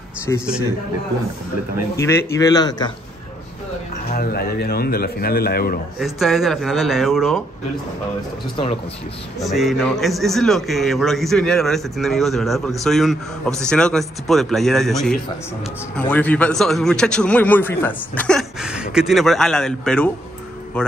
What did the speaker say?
Sí. De Puma, completamente. Y vela acá. Ah, ya vieron de la final de la Euro. Esta es de la final de la Euro. Yo el estampado de esto. O sea, esto no lo consigues. Sí, no. Es lo que, por lo que quise venir a grabar esta tienda, amigos, de verdad, porque soy un obsesionado con este tipo de playeras y así. Muy fifas. Muy fifas. Son muchachos muy, muy fifas. ¿Qué tiene por ahí? Ah, la del Perú. Por